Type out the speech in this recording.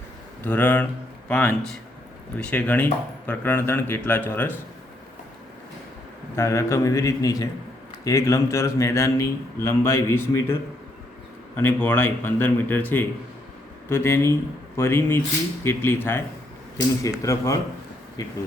ધોરણ 5, વિષય ગણિત, પ્રકરણ 3, કેટલા ચોરસ. આ રકમ એવી રીતની છે કે એક લંબચોરસ મેદાનની લંબાઈ 20 મીટર અને પહોળાઈ 15 મીટર છે, તો તેની પરિમિતિ કેટલી થાય, તેનું ક્ષેત્રફળ કેટલું?